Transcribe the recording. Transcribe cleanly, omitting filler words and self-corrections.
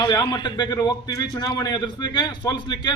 ನಾವು ಯಾವ ಮಟ್ಟಕ್ಕೆ ಬೇಕಾದ್ರೂ ಹೋಗ್ತೀವಿ, ಚುನಾವಣೆ ಎದುರಿಸ್ಲಿಕ್ಕೆ, ಸೋಲಿಸ್ಲಿಕ್ಕೆ.